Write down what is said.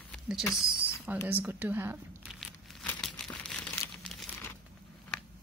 which is always good to have.